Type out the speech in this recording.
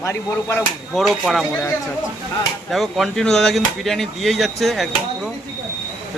বাড়ি বড় পাড়া মোড়ে। বড় পাড়া মোড়ে, আচ্ছা আচ্ছা। দেখো কন্টিনিউ দাদা কিন্তু বিরিয়ানি দিয়েই যাচ্ছে একদম পুরো।